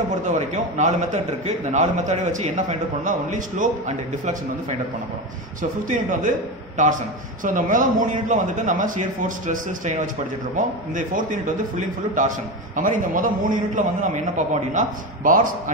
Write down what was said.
பொறுத்த வரைக்கும் நாலு மெத்தட் இருக்கு. இந்த நாலு மெத்தடை வச்சு என்ன ஃபைண்ட் அவுட் பண்ணா only slope and deflection வந்து ஃபைண்ட் அவுட் பண்ண போறோம். So fifth unit வந்து டார்சன். ஸோ இந்த முதல் மூணு யூனிட்ல வந்துட்டு நம்ம shear force, stress, strain வச்சு படிச்சுட்டு இருப்போம். இந்த ஃபோர்த் யூனிட் வந்து full and full torsion. அது மாதிரி இந்த முதல் மூணு யூனிட்ல வந்து நம்ம என்ன பார்ப்போம் அப்படின்னா பார்ஸ்.